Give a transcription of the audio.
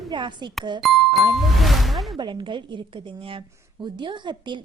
ராசிக்கு அனுகூலமான பலன்கள் இருக்குதுங்க. உத்தியோகத்தில்